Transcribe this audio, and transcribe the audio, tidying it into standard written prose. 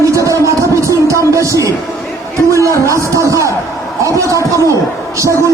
নিজেদের মাথা পিছু ইনকাম বেশি, কুমিল্লার রাস্তাঘাট অবকাঠামো সেগুলো।